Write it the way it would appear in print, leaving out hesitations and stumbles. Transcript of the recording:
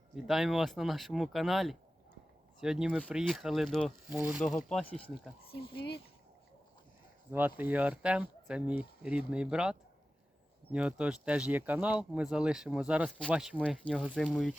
Вітаємо вас на нашому каналі. Сьогодні ми приїхали до молодого пасічника. Всім привіт! Звати його Артем, це мій рідний брат. У нього теж є канал, ми залишимо. Зараз побачимо, як в нього зимують.